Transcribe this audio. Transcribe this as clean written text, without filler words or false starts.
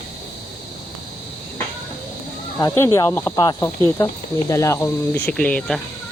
Ate, hindi ako makapasok dito. May dala akong bisikleta.